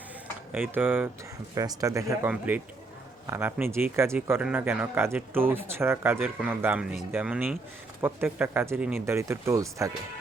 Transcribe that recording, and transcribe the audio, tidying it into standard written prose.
এই তো প্যাচটা দেখা কমপ্লিট। আর আপনি যেই কাজই করেন না কেন, কাজের টুলস ছাড়া কাজের কোনো দাম নেই। যেমনই প্রত্যেকটা কাজেরই নির্ধারিত টুলস থাকে।